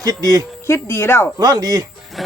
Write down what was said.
คิดดี คิดดีแล้ว นอนดี